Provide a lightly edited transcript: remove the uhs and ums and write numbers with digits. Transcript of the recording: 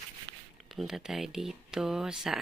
Punta tayo dito sa